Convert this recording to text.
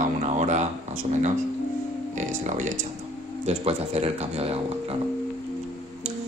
Una hora más o menos, se la voy echando. Después de hacer el cambio de agua, claro.